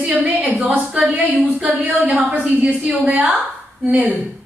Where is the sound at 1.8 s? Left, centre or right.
Right.